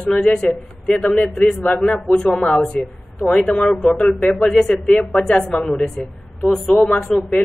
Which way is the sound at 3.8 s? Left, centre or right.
Centre.